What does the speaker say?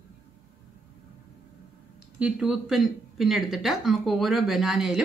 ഈ ടൂത്ത് പിന്നെടുത്തിട്ട് നമുക്ക് ഓരോ ബനാനയിലും.